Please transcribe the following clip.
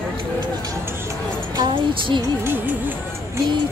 爱情。